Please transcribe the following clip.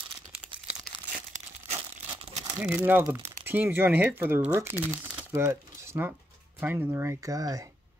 You're hitting all the teams you want to hit for the rookies, but just not finding the right guy.